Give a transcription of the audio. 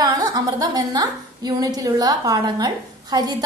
ആണ് അമൃതം എന്ന യൂണിറ്റിലുള്ള പാഠങ്ങൾ. ഹരിത.